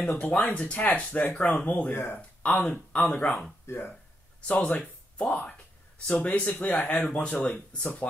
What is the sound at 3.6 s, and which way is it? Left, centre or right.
Speech, left.